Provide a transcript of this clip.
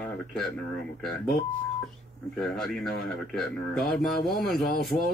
I have a cat in the room, okay? Okay, how do you know I have a cat in the room? 'Cause my woman's all swollen.